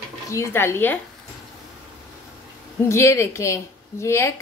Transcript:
चीज़ डाली है। ये देखें, ये है।